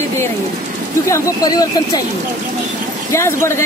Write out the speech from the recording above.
दे रही है, क्योंकि हमको परिवर्तन चाहिए। गैस बढ़ गया।